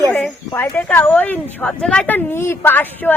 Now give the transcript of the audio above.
কয় টাকা? ওই সব জায়গায় তো নি 500।